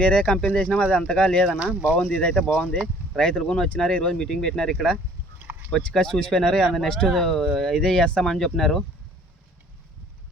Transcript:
వేరే కంపెనీ చేసినాం, అది అంతగా లేదన్న. బాగుంది, ఇదైతే బాగుంది. రైతులు కూడా వచ్చినారు, ఈరోజు మీటింగ్ పెట్టినారు, ఇక్కడ వచ్చి కాసి చూసిపోయినారు. అండ్ నెక్స్ట్ ఇదే చేస్తామని చెప్పినారు.